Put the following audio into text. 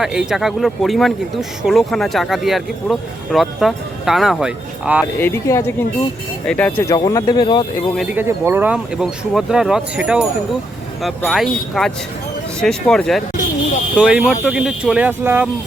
এই চাকাগুলোর পরিমাণ কিন্তু 16খানা চাকা দিয়ে আর কি পুরো রথটা টানা হয়। আর এদিকে আছে কিন্তু এটা হচ্ছে জগন্নাথ দেবের রথ এবং এদিকে আছে বলরাম এবং সুভদ্রার রথ, সেটাও কিন্তু প্রায় কাজ শেষ পর্যায়ের। তো এই মুহূর্তে কিন্তু চলে আসলাম।